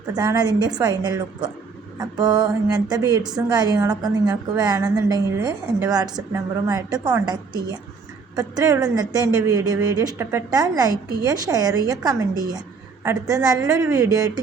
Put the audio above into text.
അപ്പോൾ ഇതാണ് അതിന്റെ ഫൈനൽ ലുക്ക്. അപ്പോൾ ഇങ്ങനത്തെ ബീഡ്സും കാര്യങ്ങളൊക്കെ നിങ്ങൾക്ക് വേണമെന്നുണ്ടെങ്കിൽ എന്റെ വാട്സപ്പ് നമ്പറുമായിട്ട് കോൺടാക്റ്റ് ചെയ്യുക. അപ്പോൾ ഇത്രയേ ഉള്ളൂ ഇന്നത്തെ എന്റെ വീഡിയോ. വീഡിയോ ഇഷ്ടപ്പെട്ടാൽ ലൈക്ക് ചെയ്യുക, ഷെയർ ചെയ്യുക, കമൻറ്റ് ചെയ്യുക. അടുത്ത നല്ലൊരു വീഡിയോ ആയിട്ട്.